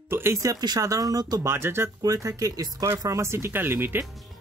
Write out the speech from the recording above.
তো এই সিরাপটি সাধারণত বাজারজাত করে থাকে square pharmaceutical limited.